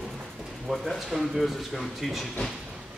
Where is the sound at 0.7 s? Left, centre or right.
Centre.